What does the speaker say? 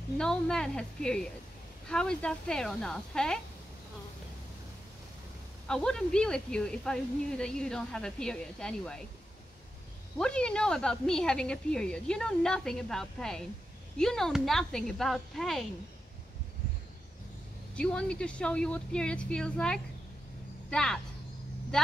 No man has period. How is that fair on us, hey? I wouldn't be with you if I knew that you don't have a period anyway. What do you know about me having a period? You know nothing about pain. You know nothing about pain. Do you want me to show you what period feels like? That.